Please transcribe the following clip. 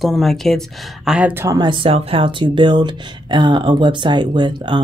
My kids, I have taught myself how to build a website with